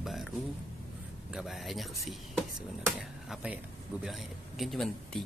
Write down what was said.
Baru nggak banyak sih sebenarnya. Apa ya, gue bilang ya, mungkin cuma.